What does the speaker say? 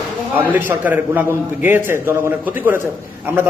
আওয়ামী লীগ সরকারের গুণাগুণ গেয়েছে, জনগণের ক্ষতি করেছে, আমরা।